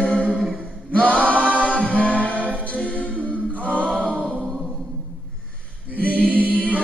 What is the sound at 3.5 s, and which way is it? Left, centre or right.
A capella, left.